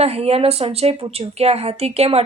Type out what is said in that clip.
હૈયાનો સંશય પૂછ્યો કે આ હાથી કેમ?